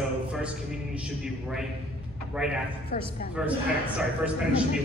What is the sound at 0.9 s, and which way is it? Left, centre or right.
A man's voice, centre.